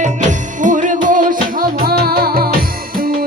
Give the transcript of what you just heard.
পূর্ব স্বভাব।